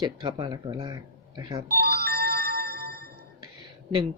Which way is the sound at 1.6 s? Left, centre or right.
Right.